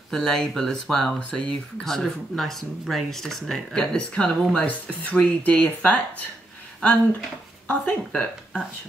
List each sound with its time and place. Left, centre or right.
0.1 s speech: centre
4.6 s speech: centre